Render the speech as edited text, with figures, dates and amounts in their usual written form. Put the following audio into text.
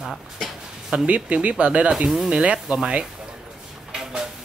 Đó. Phần bíp, tiếng bíp ở đây là tiếng led của máy.